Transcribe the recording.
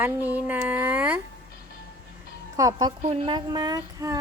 านนี้นะ ขอบพระคุณมาก ๆ ค่ะ